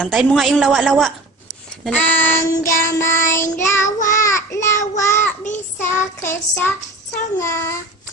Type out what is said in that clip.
Kantahin mo nga yung lawa-lawa. Dali. Ang gamayng lawa, lawa, bisa ka sa sanga.